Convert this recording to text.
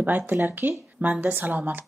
Aytdilarki, manda salomat.